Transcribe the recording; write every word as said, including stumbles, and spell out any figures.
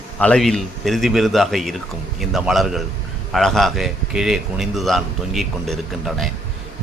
அளவில் பெரிது பெரிதாக இருக்கும் இந்த மலர்கள் அழகாக கீழே குனிந்துதான் தொங்கிக் கொண்டிருக்கின்றன.